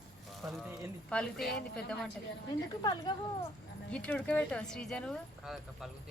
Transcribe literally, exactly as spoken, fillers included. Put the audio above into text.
పలిగితే ఏంది? పలుకుతే ఏంది పెద్ద మంట? ఎందుకు పలగవు? ఇట్లా ఉడకబెడతావు శ్రీజ నువ్వు? కాదక్క, పలుకుతే.